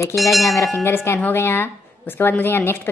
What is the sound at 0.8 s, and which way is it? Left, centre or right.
A woman's voice, left.